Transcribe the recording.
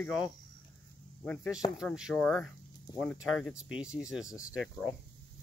We go. When fishing from shore, one of the target species is the stickerel.